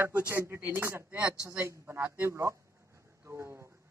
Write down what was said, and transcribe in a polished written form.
कुछ एंटरटेनिंग करते हैं, अच्छा सा एक बनाते हैं ब्लॉग। तो।